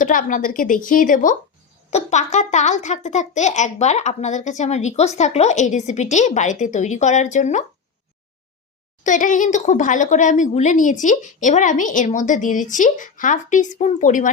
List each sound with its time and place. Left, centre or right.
0.0 s speech: left
9.0 s speech: left